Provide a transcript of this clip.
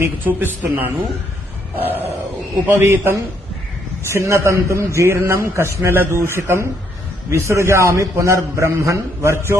మీకు చూపిస్తున్నాను. ఉపవీతం చిన్నతంతుం జీర్ణం కష్మెల దూషితం విసృజామి పునర్బ్రహ్మన్ వర్చో.